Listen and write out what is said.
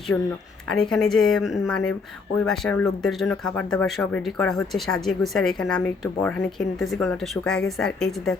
জন্য। আর এখানে যে মানে ওই বাসার লোকদের জন্য খাবার দাবার সব রেডি করা হচ্ছে, সাজিয়ে গুছিয়ে। আর এখানে আমি একটু বরহানি খেয়ে নিতেছি, গলাটা শুকায় গেছে। আর এই যে দেখো।